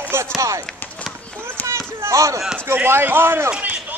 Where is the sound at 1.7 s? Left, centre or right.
Right.